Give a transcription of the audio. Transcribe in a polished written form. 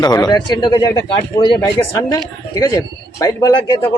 হলো। অ্যাক্সিডেন্ট হয়ে একটা কাঠ পড়ে যায় বাইকের সামনে, ঠিক আছে, বাইকওয়ালাকে তখন।